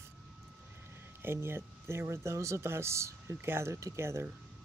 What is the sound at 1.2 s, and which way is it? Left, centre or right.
Speech, right.